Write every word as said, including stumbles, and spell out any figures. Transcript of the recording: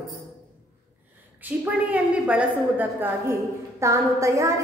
ಕ್ಷಿಪಣಿಯಲ್ಲಿ ಬಳಸುವುದಕ್ಕಾಗಿ ತಾನು ತಯಾರಿಸಿದ.